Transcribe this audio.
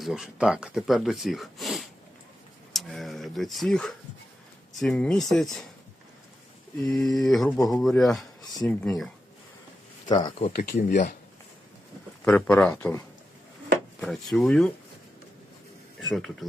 Зошит. Так, тепер до цих. До цих цим місяць і, грубо говоря, 7 днів. Так, от таким я препаратом працюю. Що тут?